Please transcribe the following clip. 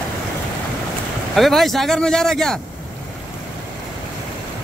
अबे भाई सागर में जा रहा क्या?